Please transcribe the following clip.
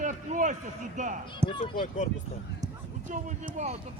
Откройся сюда! Пусть уходит корпус-то. Ну что выбивал?